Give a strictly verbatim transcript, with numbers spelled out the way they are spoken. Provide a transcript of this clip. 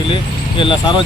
ಎಲ್ಲ ಸಾರ್ವಜನಿಕ.